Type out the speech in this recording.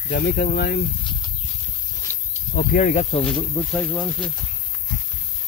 Jamaican lime. Up here you got some good size ones.